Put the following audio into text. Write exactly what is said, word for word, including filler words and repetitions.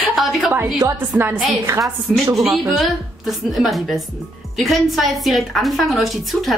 Aber die kommt Bei Gott, das, nein, das sind die krassesten Mit Schokowaffel. Liebe, das sind immer die besten. Wir können zwar jetzt direkt anfangen und euch die Zutaten